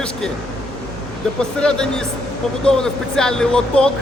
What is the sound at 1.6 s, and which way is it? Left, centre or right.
Speech, centre.